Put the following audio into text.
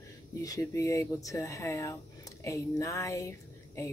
You should be able to have a knife, a